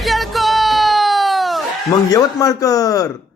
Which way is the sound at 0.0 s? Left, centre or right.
Centre.